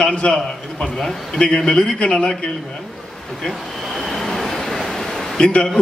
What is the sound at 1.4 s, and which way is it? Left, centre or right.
A man's voice, left.